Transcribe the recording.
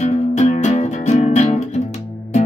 (no speech)